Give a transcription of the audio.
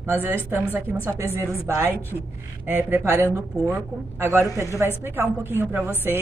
Nós já estamos aqui no Sapezeiros Bike, preparando o porco. Agora o Pedro vai explicar um pouquinho para vocês.